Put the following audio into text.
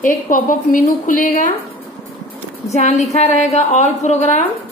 एक popup menu खुलेगा जहां लिखा रहेगा ऑल प्रोग्राम।